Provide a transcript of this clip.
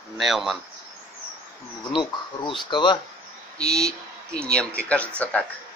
Неуман. Внук русского и немки, кажется так.